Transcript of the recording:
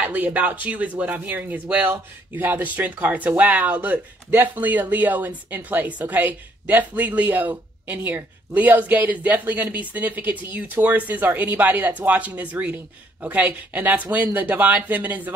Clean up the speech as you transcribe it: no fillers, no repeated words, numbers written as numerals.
About you is what I'm hearing as well. You have the Strength card. So wow, look, definitely a Leo in place, okay? Definitely Leo in here. Leo's gate is definitely going to be significant to you, Tauruses, or anybody that's watching this reading, okay? And that's when the divine feminine,